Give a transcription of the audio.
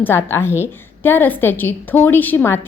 जात आहे त्या रस्त्याची थोडीशी माती.